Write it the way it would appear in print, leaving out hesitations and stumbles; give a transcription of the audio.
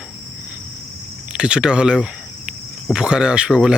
কিছুটা হলেও উপকারে আসবে বলে।